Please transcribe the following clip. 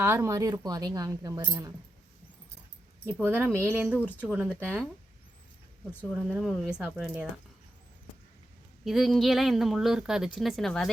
ஆறு மாதிரி இருக்கும், அதையும் காமிக்கிறேன் பாருங்க. நான் இப்போ வந்து நான் மேலேருந்து உரிச்சு கொண்டு வந்துட்டேன். உரிச்சு கொண்டு வந்து நம்ம போய் சாப்பிட வேண்டியதான். இது இங்கேயெல்லாம் எந்த முள்ளும் இருக்காது, சின்ன சின்ன விதை.